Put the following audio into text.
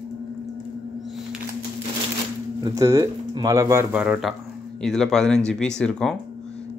அடுத்தது மலபார் பரோட்டா. இதில் 15 பீஸ் இருக்கும்.